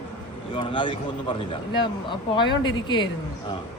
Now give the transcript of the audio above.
ഈ ഉണങ്ങാതിരിക്കുമ്പോ ഒന്നും പറഞ്ഞില്ല? ഇല്ല, പോയോണ്ടിരിക്കുകയായിരുന്നു. ആ.